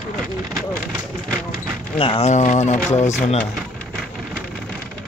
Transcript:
You don't need clothes. Nah, I don't want no clothes for now.